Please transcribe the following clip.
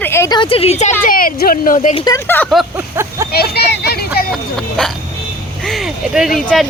এটা হচ্ছে রিচার্জের জন্য, দেখলে তো? এটা রিচার্জের জন্য। এটা রিচার্জ।